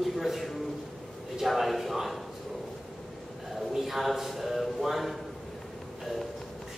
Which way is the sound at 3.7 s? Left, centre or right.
Centre.